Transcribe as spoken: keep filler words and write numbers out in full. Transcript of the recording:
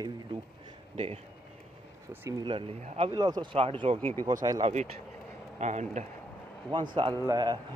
We do there. So similarly, I will also start jogging because I love it. And once I'll uh,